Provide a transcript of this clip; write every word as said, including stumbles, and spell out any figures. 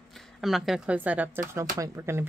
I'm not gonna close that up. There's no point. We're gonna be